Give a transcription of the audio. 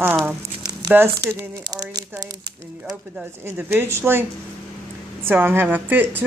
busted any or anything, and you open those individually. So I'm having a fit to